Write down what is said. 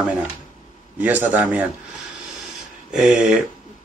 Fenomenal. Y esta también.